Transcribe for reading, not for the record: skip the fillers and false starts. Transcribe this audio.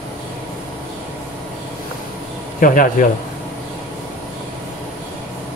掉下去了。